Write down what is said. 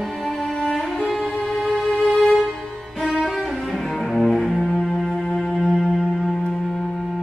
(no speech)